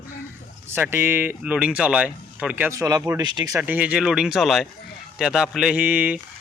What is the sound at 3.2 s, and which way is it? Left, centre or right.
Speech, right.